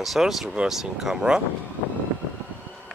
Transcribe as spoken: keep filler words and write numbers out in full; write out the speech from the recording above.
Sensors, reversing camera.